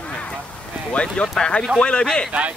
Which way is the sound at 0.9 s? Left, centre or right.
Left.